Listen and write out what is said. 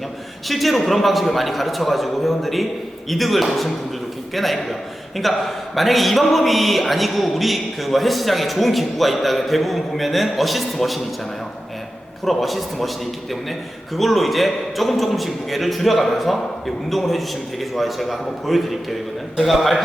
실제로 그런 방식을 많이 가르쳐가지고 회원들이 이득을 보신 분들도 꽤나 있고요. 그러니까 만약에 이 방법이 아니고 우리 그 헬스장에 좋은 기구가 있다, 대부분 보면은 assist machine 있잖아요. 예, pull-up assist machine이 있기 때문에 그걸로 이제 조금 조금씩 무게를 줄여가면서 운동을 해주시면 되게 좋아요. 제가 한번 보여드릴게요. 이거는 제가.